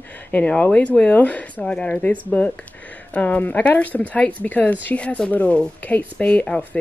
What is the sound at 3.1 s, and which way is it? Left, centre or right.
Speech, left.